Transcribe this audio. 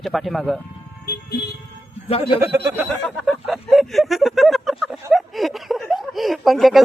पाठीमागं. पंख्या.